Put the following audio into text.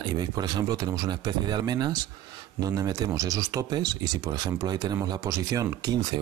Y veis, por ejemplo, tenemos una especie de almenas donde metemos esos topes y si por ejemplo ahí tenemos la posición 15.